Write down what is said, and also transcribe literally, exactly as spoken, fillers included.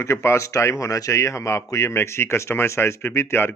के पास टाइम होना चाहिए, हम आपको ये maxi customise size पे भी तैयार।